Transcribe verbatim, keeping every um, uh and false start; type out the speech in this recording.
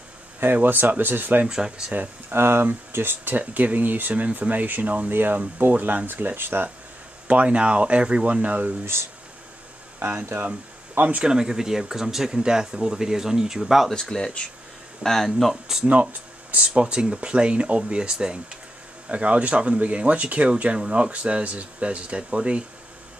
Hey, what's up? This is Flame Strikers here. Um, just t giving you some information on the um, Borderlands glitch that by now everyone knows. And um, I'm just gonna make a video because I'm sick and death of all the videos on YouTube about this glitch and not not spotting the plain obvious thing. Okay, I'll just start from the beginning. Once you kill General Knoxx, there's his, there's his dead body.